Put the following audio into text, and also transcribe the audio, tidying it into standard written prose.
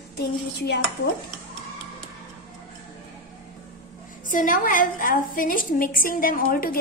Things which we have put. So now I have finished mixing them all together.